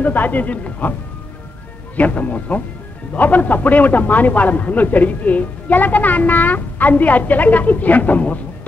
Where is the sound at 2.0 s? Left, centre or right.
Left.